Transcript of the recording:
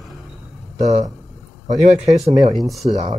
的，因为 k 是没有因式啊。